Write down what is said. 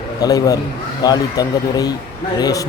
தலைவர் காளி தங்கதுரை, ரேஷ்மா.